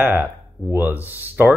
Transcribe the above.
That was Star.